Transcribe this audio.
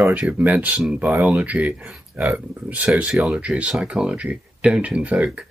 Majority of medicine, biology, sociology, psychology don't invoke